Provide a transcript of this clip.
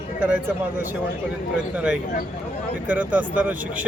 करायचा माझा शेवटपर्यंत प्रयत्न राहील. हे करत असताना शिक्षण.